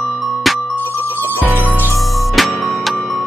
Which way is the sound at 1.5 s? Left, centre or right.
Right.